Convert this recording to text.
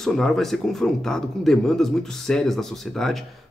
Bolsonaro vai ser confrontado com demandas muito sérias da sociedade.